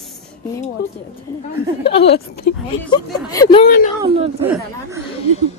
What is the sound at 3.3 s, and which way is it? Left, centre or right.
Speech, centre.